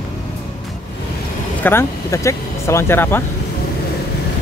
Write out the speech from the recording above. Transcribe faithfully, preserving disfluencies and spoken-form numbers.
Sekarang kita cek seloncer apa.